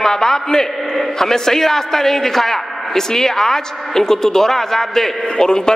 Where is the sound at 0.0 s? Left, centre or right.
Centre.